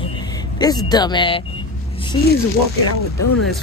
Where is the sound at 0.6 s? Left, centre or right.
Centre.